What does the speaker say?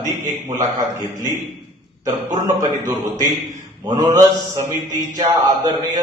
अधिक एक मुलाखत घेतली तर पूर्णपणे दूर होतील. म्हणूनच समितीच्या आदरणीय.